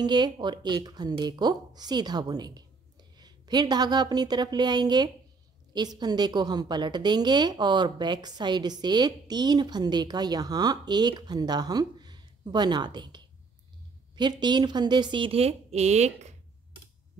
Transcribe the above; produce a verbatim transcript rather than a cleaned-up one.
और एक फंदे को सीधा बुनेंगे। फिर धागा अपनी तरफ ले आएंगे, इस फंदे को हम पलट देंगे और बैक साइड से तीन फंदे का यहाँ एक फंदा हम बना देंगे। फिर तीन फंदे सीधे, एक।